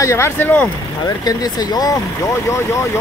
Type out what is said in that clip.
A llevárselo. A ver quién dice yo.